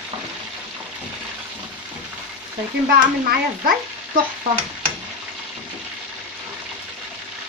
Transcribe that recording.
شايفين بقى عامل معايا إزاي؟ تحفة.